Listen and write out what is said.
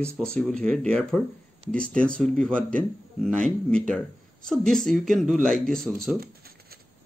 Is possible here. Therefore distance will be what then? 9 meter. So this you can do like this also.